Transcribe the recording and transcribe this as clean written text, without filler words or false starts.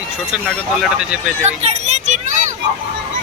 ছোট্ট নাগরদোল্লাটাতে চেপেছে।